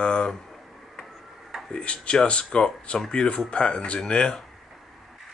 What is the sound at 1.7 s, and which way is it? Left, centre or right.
Speech, left.